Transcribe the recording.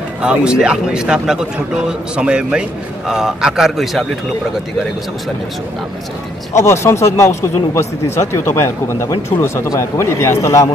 उसले आफ्नो स्थापनाको छोटो समयमै आकारको हिसाबले ठुलो प्रगति गरेको छ, उसलाई मेरो शुभकामना चाहिँ दिनेछु। अब संसदमा उसको जुन उपस्थिति छ त्यो तपाईँहरूको भन्दा पनि ठुलो छ, तपाईँहरूको पनि इतिहास त लामो।